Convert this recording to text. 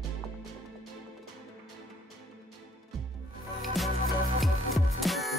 (no speech)